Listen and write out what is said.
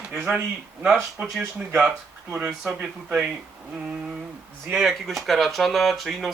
Jeżeli nasz pocieszny gad, który sobie tutaj zje jakiegoś karaczana czy inną